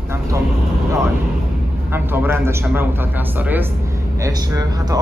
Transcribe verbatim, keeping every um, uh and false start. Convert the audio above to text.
Nem tudom, jaj, nem tudom rendesen bemutatni azt a részt, és hát.